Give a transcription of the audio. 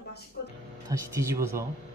다시 뒤집어서.